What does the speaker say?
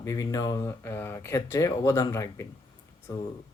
বিভিন্ন ক্ষেত্রে অবদান রাখবেন। সো।